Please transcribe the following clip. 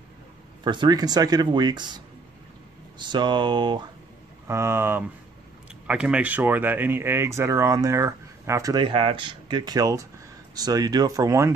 For 3 consecutive weeks, so I can make sure that any eggs that are on there after they hatch get killed. So you do it for 1